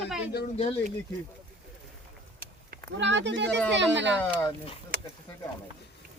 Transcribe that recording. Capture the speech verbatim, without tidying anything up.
त्यांच्याकडून घ्यायला लेखी. पुरावा तर देतच नाही आम्हाला. कशासाठी आलाय?